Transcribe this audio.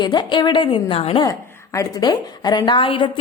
എവിടെ നിന്നാണ്? അടുത്തിടെ 2000.